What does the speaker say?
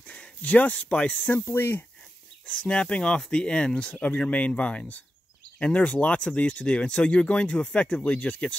Just by simply snapping off the ends of your main vines. And there's lots of these to do. And so you're going to effectively just get